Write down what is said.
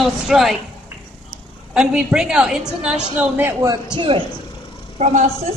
Strike, and we bring our international network to it. From our